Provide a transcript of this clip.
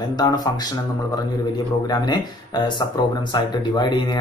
എന്താണ് ഫംഗ്ഷൻ എന്ന് നമ്മൾ പറഞ്ഞു. ഒരു വലിയ പ്രോഗ്രാമിനെ സബ് പ്രോഗ്രാംസ് ആയിട്ട് ഡിവൈഡ് ചെയ്യുന്നതാണ്.